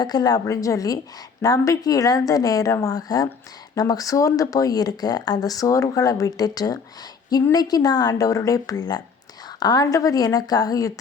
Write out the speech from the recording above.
நடக்கலை அப்படின்னு சொல்லி நம்பிக்கை இழந்த நேரமாக நமக்கு சோர்ந்து போய் இருக்க அந்த சோர்வுகளை விட்டுட்டு, இன்றைக்கி நான் ஆண்டவருடைய பிள்ளை, ஆண்டவர் எனக்காக யுத்தம்.